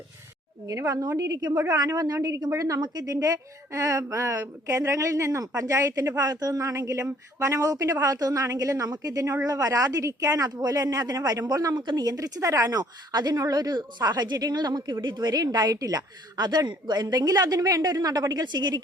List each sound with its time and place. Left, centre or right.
0.7 s a woman's voice: right